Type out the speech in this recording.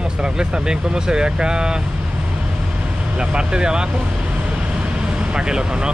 Mostrarles también cómo se ve acá la parte de abajo para que lo conozcan.